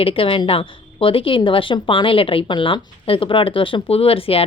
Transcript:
எடுக்க வேண்டாம், இப்போதைக்கு இந்த வருஷம் பானையில் ட்ரை பண்ணலாம், அதுக்கப்புறம் அடுத்த வருஷம் புது அரிசி.